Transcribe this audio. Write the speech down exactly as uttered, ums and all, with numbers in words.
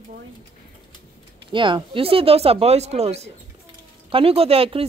Yeah, you see those are boys' clothes. Can we go there, Chris?